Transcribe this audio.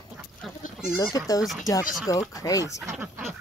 Look at those ducks go crazy.